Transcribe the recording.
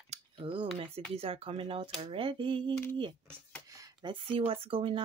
Oh, messages are coming out already. Let's see what's going on.